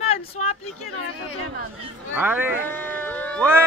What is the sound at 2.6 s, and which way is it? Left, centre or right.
Speech, centre.